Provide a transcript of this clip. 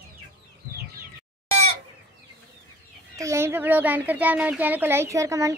तो यहीं पे व्लॉग एंड करते हैं। अपने चैनल को like, share, comment.